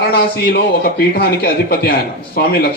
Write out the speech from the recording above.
వారణాసిలో ఒక పీఠానికి అధిపతి ఆయన స్వామి.